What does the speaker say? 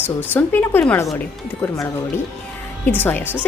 സോസും പിന്നെ കുരുമുളക് പൊടിയും. ഇത് കുരുമുളക് പൊടി, ഇത് സോയാ സോസ്.